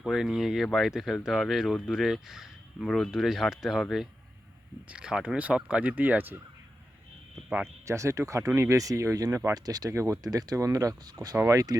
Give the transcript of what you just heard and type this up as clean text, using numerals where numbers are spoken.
করে নিয়ে গিয়ে বাড়িতে ফেলতে হবে, রোদ্দুরে রোদ্দুরে ঝাড়তে হবে। খাটুনি সব কাজেতেই আছে, পাট চাষে একটু খাটুনি বেশি, ওই জন্য পাট চাষটাকে করতে দেখছো বন্ধুরা সবাই।